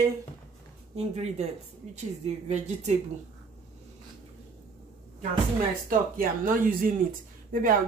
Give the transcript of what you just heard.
Ingredient, which is the vegetable. You can see my stock here. I'm not using it. Maybe I'll